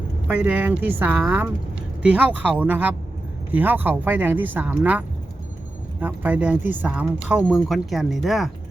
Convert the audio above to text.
ไฟแดงที่3ที่เฮ้าเข่านะครับ ที่เฮ้าเข่าไฟแดงที่3นะ ไฟแดงที่3เข้าเมืองขอนแก่นนี่เด้อ